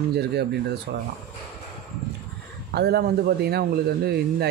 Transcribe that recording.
அமைஞ்சிருக்கு அப்படின்றத சொல்லலாம். அதெல்லாம் வந்து பார்த்திங்கன்னா உங்களுக்கு வந்து இந்த.